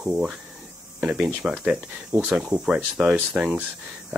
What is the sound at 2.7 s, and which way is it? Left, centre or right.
Speech, centre.